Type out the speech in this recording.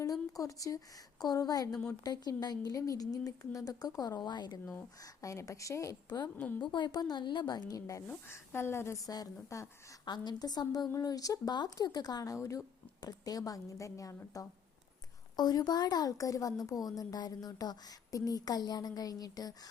കുറച്ച് കുറവായിരുന്നു. മുട്ടൊക്കെ ഉണ്ടെങ്കിലും വിരിഞ്ഞ് നിൽക്കുന്നതൊക്കെ കുറവായിരുന്നു അതിന്. പക്ഷേ ഇപ്പോൾ മുമ്പ് പോയപ്പോൾ നല്ല ഭംഗിയുണ്ടായിരുന്നു, നല്ല രസമായിരുന്നു കേട്ടോ. അങ്ങനത്തെ സംഭവങ്ങളൊഴിച്ച് ബാക്കിയൊക്കെ കാണാൻ ഒരു പ്രത്യേക ഭംഗി തന്നെയാണ് കേട്ടോ. ഒരുപാട് ആൾക്കാർ വന്നു പോകുന്നുണ്ടായിരുന്നു കേട്ടോ. പിന്നെ ഈ കല്യാണം കഴിഞ്ഞിട്ട്.